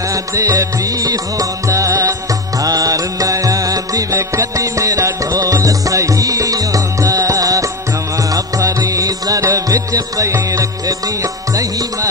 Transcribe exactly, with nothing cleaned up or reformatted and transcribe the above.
दे भी होंदा, हार नया दिवे कदी मेरा ढोल सही होंदा। नवां फरीज़र विच पई रखदियां नहीं।